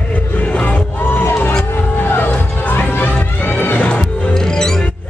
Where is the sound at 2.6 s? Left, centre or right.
Left.